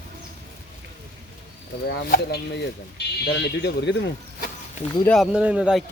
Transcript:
তবে আম দিলাম নিয়ে যান, দাঁড়ালে দুইটা ভরে দেবো। দুইটা আপনারা এনে।